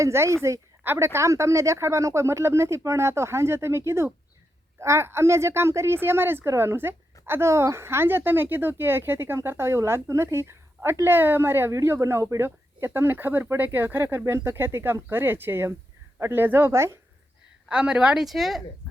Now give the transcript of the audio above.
જાય છે. આપણે કામ તમને દેખાડવાનો કોઈ મતલબ નથી, પણ આ તો સાંજે તમે કીધું, આ અમે જે કામ કરીએ છીએ અમારે જ કરવાનું છે. આ તો સાંજે તમે કીધું કે ખેતી કામ કરતા હોય એવું લાગતું નથી, એટલે અમારે આ વિડીયો બનાવવો પડ્યો કે તમને ખબર પડે કે ખરેખર બેન તો ખેતી કામ કરે છે એમ. એટલે જો ભાઈ, આ અમારી વાડી છે.